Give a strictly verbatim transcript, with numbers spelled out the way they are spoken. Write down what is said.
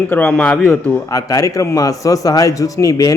કરવામાં આવ્યું હતું. આ કાર્યક્રમમાં સ્વસહાય જૂથની બહેન.